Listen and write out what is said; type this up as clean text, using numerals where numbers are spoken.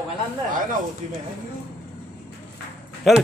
है ना, उसी में है।